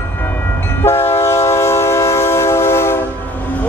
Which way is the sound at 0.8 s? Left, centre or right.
Left.